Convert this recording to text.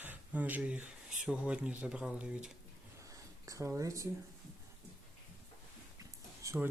Ми вже їх сьогодні забрали від кролиці. Сьогодні.